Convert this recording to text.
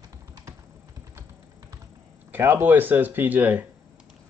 Cowboys, says PJ.